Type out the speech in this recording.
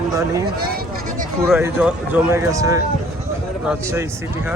আমদানি পুরাই জমে গেছে রাজশাহী সিটি হাট।